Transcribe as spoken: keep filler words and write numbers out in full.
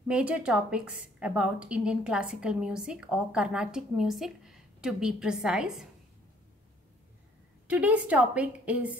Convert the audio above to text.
Major topics about Indian classical music or Carnatic music to be precise. Today's topic is